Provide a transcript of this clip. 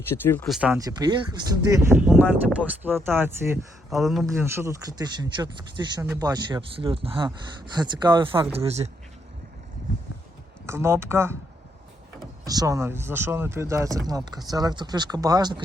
Четвірку стан. Типу, є сліди, моменти по експлуатації, але ну блін, що тут критично? Нічого тут критично не бачу я абсолютно. Га. Цікавий факт, друзі. Кнопка. Що вона? За що вона відповідає ця кнопка? Це електрокришка багажника.